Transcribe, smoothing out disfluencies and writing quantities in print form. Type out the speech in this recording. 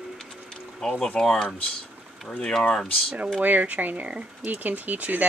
All of arms. Where are the arms? A warrior trainer. He can teach you that.